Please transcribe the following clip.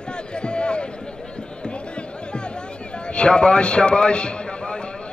شاباش، شاباش۔